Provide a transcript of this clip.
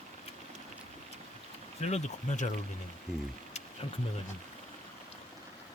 샐러드 겁나 잘 어울리네. 상큼해가지고.